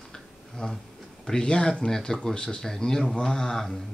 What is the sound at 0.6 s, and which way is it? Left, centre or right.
Speech, centre.